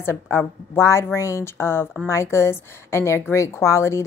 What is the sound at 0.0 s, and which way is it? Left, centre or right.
A woman's voice, left.